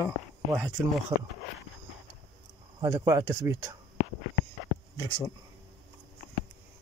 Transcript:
واحد في المؤخرة. هذا قواعد تثبيت دركسون.